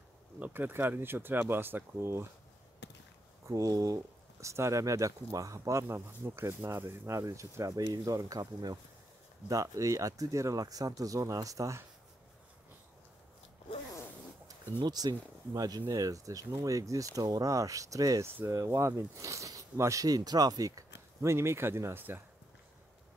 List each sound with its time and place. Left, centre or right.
0.4 s speech: right
3.4 s speech: right
7.2 s speech: right
9.5 s speech: right
14.9 s speech: right
15.9 s speech: right